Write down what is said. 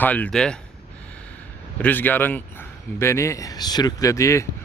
Halde rüzgarın beni sürüklediği.